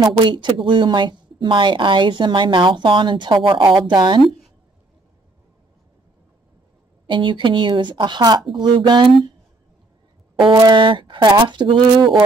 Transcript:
To wait to glue my eyes and my mouth on until we're all done. And you can use a hot glue gun or craft glue or